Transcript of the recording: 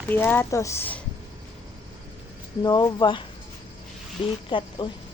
Piattos. Nova. Bikat. Uy.